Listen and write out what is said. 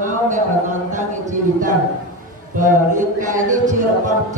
មរណន្តាំងជីវិតាំង បើរាងកាយនេះជារបស់។